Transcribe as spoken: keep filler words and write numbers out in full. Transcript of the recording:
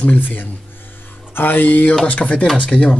mil cien. Hay otras cafeteras que llevan